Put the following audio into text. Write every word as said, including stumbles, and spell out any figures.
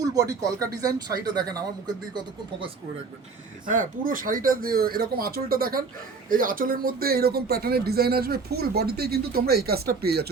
Full body কলকা design. শাড়িটা দেখেন, আমার মুখের দিকে কতক্ষণ ফোকাস করে রাখবেন। হ্যাঁ, পুরো শাড়িটা এরকম আঁচলটা দেখান, এই আঁচলের মধ্যে এরকম প্যাটার্নের ডিজাইন আসবে। ফুল বডিতেই কিন্তু তোমরা এই কাজটা পেয়ে যাচ্ছ।